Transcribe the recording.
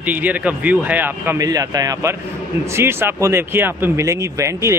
Interior का view है आपका मिल जाता है यहाँ पर। सीट्स आपको देखिए यहाँ पे मिलेंगी।